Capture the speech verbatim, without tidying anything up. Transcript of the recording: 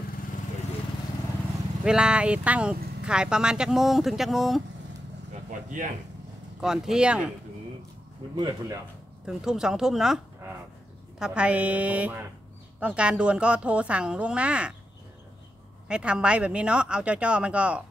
เคยหยุด เวลาไอ้ตั้งขายประมาณจักโมงถึงจักโมง ก่อนเที่ยง ก่อนเที่ยง ถึงมืดๆพุ่นแล้ว ถึงทุ่มสองทุ่มเนาะ ครับ ถ้าใคร โทรมา ต้องการด่วนก็โทรสั่งล่วงหน้า ให้ทำไว้แบบนี้เนาะเอาจ้อๆมันก็